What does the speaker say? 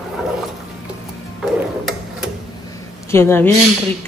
Queda bien rica.